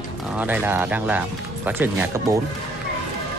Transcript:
Đó, đây là đang làm quá trình nhà cấp 4.